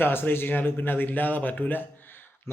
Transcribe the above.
ആശ്രയിച്ച് കഴിഞ്ഞാൽ പിന്നെ അതില്ലാതെ പറ്റില്ല.